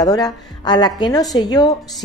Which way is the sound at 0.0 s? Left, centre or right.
Centre.